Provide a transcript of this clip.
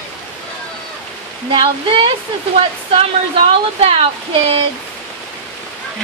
Now this is what summer's all about, kids.